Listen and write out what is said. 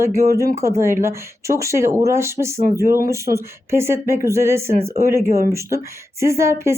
Gördüğüm kadarıyla çok şeyle uğraşmışsınız, yorulmuşsunuz, pes etmek üzeresiniz. Öyle görmüştüm. Sizler pes